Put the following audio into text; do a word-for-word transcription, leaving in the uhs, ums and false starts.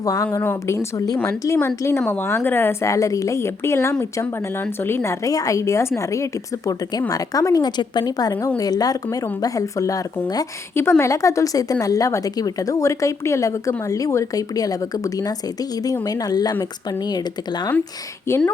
வாங்கணும் அப்படின்னு சொல்லி மந்த்லி மந்த்லி நம்ம வாங்குகிற சேலரியில் எப்படியெல்லாம் மிச்சம் பண்ணலாம்னு சொல்லி நிறைய ஐடியாஸ், நிறைய டிப்ஸ் போட்டிருக்கேன். மறக்காமல் நீங்கள் செக் பண்ணி பாருங்கள். உங்கள் எல்லாருக்குமே ரொம்ப ஹெல்ப்ஃபுல்லாக இருக்குங்க. இப்போ மிளகாத்தூள் சேர்த்து நல்லா வதக்கி விட்டது ஒரு கைப்பிடி அளவுக்கு மல்லி, ஒரு கைப்பிடி அளவுக்கு புதினா சேர்த்து இதையுமே நல்லா மிக்ஸ் பண்ணி எடுத்துக்கலாம். என்னோட.